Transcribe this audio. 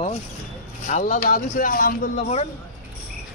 আল্লাহ যা দিছে আলহামদুলিল্লাহ পড়েন।